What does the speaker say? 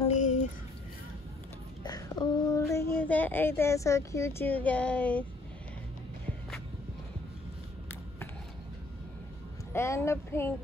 These. Oh, look at that. Ain't that so cute, you guys? And the pink.